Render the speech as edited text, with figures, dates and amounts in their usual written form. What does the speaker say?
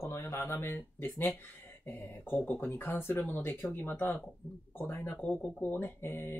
このような穴目ですね。広告に関するもので、虚偽または誇大な広告をね、